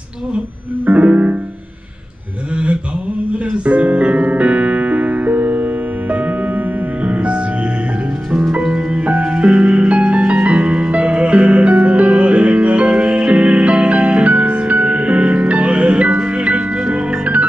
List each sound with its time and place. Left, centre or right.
0.8 s music: right
2.5 s mantra: right
3.5 s music: right
7.2 s music: right
9.2 s music: right